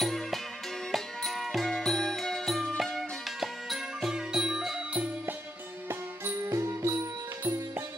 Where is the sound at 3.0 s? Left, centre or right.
Centre.